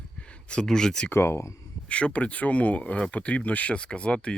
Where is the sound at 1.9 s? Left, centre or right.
Left.